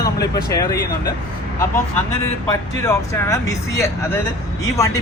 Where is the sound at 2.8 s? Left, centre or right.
Centre.